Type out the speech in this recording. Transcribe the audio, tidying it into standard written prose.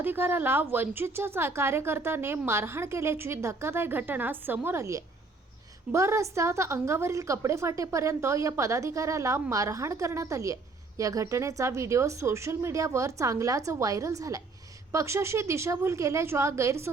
अधिकाऱ्याला वंचितच्या कार्यकर्त्याने मारहाण केल्याची धक्कादायक घटना समोर आली आहे. भर रस्त्यात अंगावरील कपडे फाटेपर्यंत या पदाधिकाऱ्याला मारहाण करण्यात आली आहे. या घटनेचा व्हिडिओ सोशल मीडियावर चांगलाच व्हायरल झालाय. पक्षाशी दिशाभूल केल्याच्या गैरसमज.